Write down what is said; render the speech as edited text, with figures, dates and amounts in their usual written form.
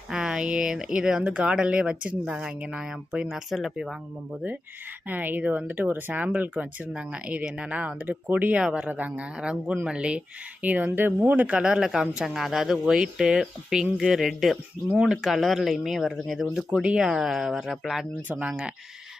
இது வந்து கார்டன்லேயே வச்சுருந்தாங்க. இங்கே நான் போய் நர்சரியில் போய் வாங்கும்போது இது வந்துட்டு ஒரு சாம்பிளுக்கு வச்சுருந்தாங்க. இது என்னென்னா வந்துட்டு கொடியாக வர்றதாங்க ரங்கூன் மல்லி. இது வந்து 3 கலரில் காமிச்சாங்க. அதாவது white, pink, red 3 கலர்லேயுமே வருதுங்க. இது வந்து கொடியாக வர்ற பிளான்ட்னு சொன்னாங்க.